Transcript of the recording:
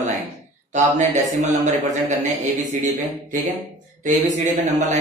Line. तो आपने decimal number represent करने हैं ABCD पे, ठीक है। तो ABCD पे नंबर लाइन।